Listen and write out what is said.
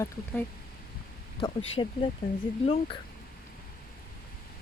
Tutaj to osiedle, ten Siedlung.